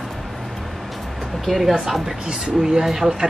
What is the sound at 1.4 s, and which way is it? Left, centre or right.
Speech, centre.